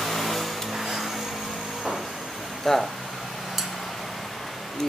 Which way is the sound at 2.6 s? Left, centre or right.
Centre.